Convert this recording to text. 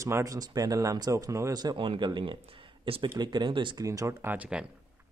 Smart panel नाम से option होगा, इसे ऑन कर लेंगे। इस पर क्लिक करेंगे तो स्क्रीनशॉट आ चुका है।